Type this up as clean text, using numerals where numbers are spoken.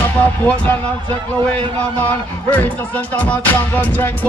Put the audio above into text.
Up a Portland and check the way, no man. Reach the center, man, go check.